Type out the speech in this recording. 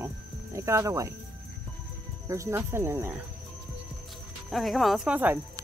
It got away. There's nothing in there. Okay, come on, let's go inside.